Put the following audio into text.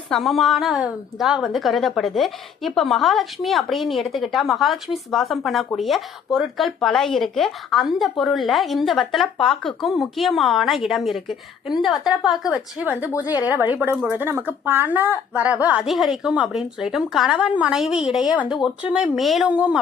சமமான இதாக வந்து கருதப்படுது. இப்போ மகாலட்சுமி அப்படின்னு எடுத்துக்கிட்டால் மகாலட்சுமி வாசம் பண்ணக்கூடிய பொருட்கள் பல இருக்குது. அந்த பொருளில் இந்த வெத்தலை பாக்குக்கும் முக்கியமான இடம் இருக்குது. இந்த வெத்தலை பாக்கு வச்சு வந்து பூஜை அறையில் வழிபடும் பொழுது நமக்கு பண வரவு அதிகரிக்கும் அப்படின்னு சொல்லிட்டும், கணவன் மனைவி இடையே வந்து ஒற்றுமை மேலோங்கும்.